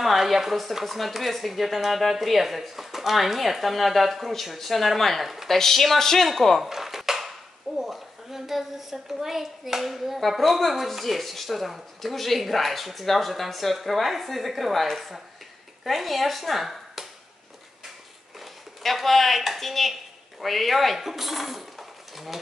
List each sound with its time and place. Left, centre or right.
0.0 s a child's voice: centre
5.2 s speech: centre
5.5 s speech: centre
6.6 s dishes: centre
7.7 s a child's voice: centre
18.8 s a child's voice: centre